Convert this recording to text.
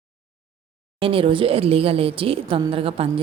నేను ఈరోజు ఎర్లీగా లేచి తొందరగా పని.